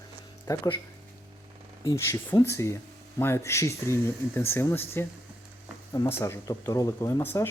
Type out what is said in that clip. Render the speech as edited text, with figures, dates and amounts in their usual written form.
Також інші функції мають 6 рівнів інтенсивності масажу, тобто роликовий масаж.